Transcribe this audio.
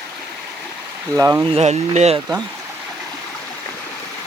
लावून झालेली आहे आता.